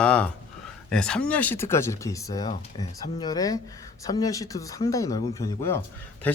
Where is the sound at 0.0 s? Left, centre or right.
Centre.